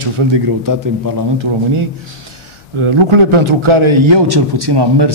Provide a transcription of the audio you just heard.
Niciun fel de greutate în Parlamentul României. Lucrurile pentru care eu cel puțin am mers.